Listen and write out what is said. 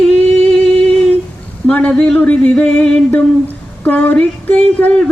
மனதில் உறுதி வேண்டும், கோரிக்கைகள்.